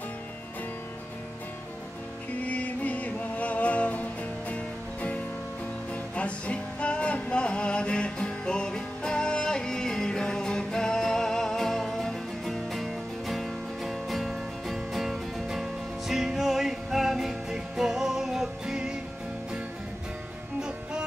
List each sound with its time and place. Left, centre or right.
2.4 s music: left; by 18.9 s centre